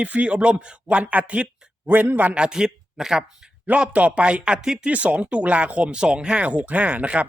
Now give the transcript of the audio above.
ฟรีอบรมวันอาทิตย์ เว้นวันอาทิตย์นะครับ รอบต่อไปอาทิตย์ที่ 2 ตุลาคม 2565 นะครับ